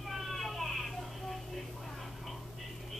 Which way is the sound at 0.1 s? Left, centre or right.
Centre.